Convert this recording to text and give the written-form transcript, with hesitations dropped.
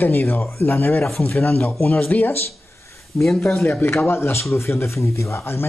Tenido la nevera funcionando unos días mientras le aplicaba la solución definitiva. Al